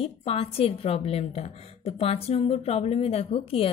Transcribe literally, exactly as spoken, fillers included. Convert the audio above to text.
পাঁচের প্রবলেমটা। তো পাঁচ নম্বর প্রবলেমে দেখো কি।